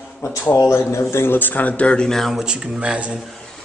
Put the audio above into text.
My toilet and everything looks kind of dirty now, which you can imagine.